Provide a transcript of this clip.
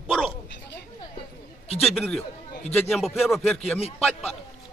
Baroh ki jaitbynriew, ki jait niam bapher bapher ki ïa mih paidbah.